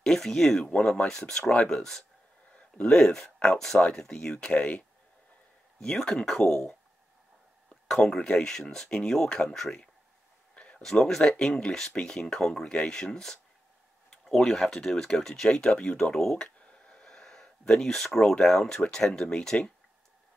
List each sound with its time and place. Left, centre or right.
0.0 s speech: centre
4.3 s speech: left
5.8 s speech: centre
10.5 s a sound: left
10.8 s speech: centre